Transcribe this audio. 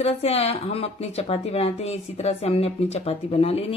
तरह से हम अपनी चपाती बनाते हैं, इसी तरह से हमने अपनी चपाती बना लेनी।